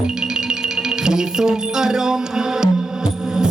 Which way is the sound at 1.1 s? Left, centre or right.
Right.